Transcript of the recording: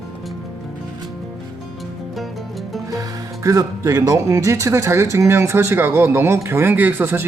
그래서 여기 농지 취득 자격증명 서식하고 농업 경영계획서 서식.